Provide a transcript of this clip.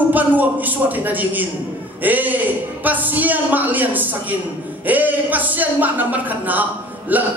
Nupa nuam i suah theih nadingin, Pasian mah liansakin, Pasian mah nambat khatna la.